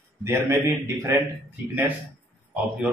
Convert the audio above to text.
There may be different thickness of your